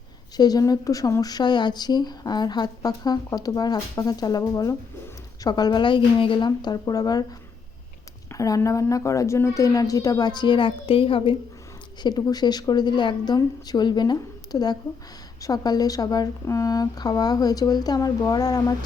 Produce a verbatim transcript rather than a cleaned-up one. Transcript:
সেই জন্য একটু সমস্যায় আছি। আর হাত পাখা, কতবার হাত পাখা চালাবো বলো, সকালবেলায় ঘেমে গেলাম, তারপর আবার রান্নাবান্না করার জন্য তো এনার্জিটা বাঁচিয়ে রাখতেই হবে, সেটুকু শেষ করে দিলে একদম চলবে না। তো দেখো সকালে সবার খাওয়া হয়েছে বলতে আমার বর আর আমার।